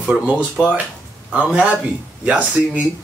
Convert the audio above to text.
For the most part, I'm happy. Y'all see me.